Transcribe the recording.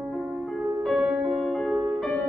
(no speech)